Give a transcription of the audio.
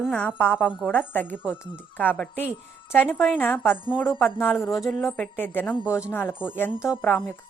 పాపం కూడా తగ్గిపోతుంది. కాబట్టి చనిపోయిన 13, 14 రోజుల్లో పెట్టే దినం భోజనాలకు ఎంతో ప్రాముఖ్యత.